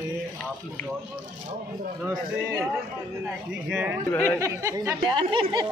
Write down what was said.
आपको बहुत बहुत नमस्ते। ठीक है।